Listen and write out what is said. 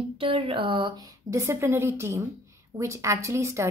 Interdisciplinary team which actually studies.